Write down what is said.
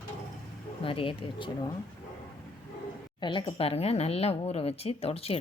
மாதிரி ஏற்றி வச்சிடுவோம். விளக்கு பாருங்கள், நல்லா ஊற வச்சு தொடச்சி.